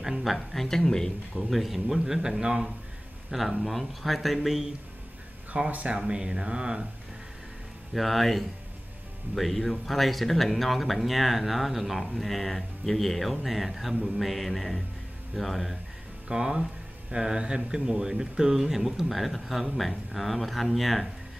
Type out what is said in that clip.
Ăn vặt, ăn tráng miệng của người Hàn Quốc rất là ngon. Đó là món khoai tây bi kho xào mè đó. Rồi vị khoai tây sẽ rất là ngon các bạn nha. Nó ngọt ngọt nè, dẻo dẻo nè, thơm mùi mè nè, rồi có thêm cái mùi nước tương Hàn Quốc các bạn, rất là thơm các bạn. Đó, và thanh nha.